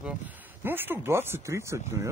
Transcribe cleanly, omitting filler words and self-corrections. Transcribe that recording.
Ну, штук 20-30, наверное.